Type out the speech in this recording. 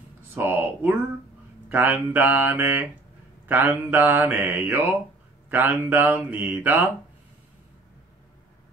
서울 간다네, 간다네요, 간답니다.